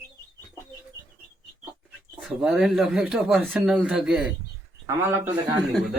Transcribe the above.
সবারই লোক একটা পার্সোনাল থাকে। আমার লোকটা দেখা দিব।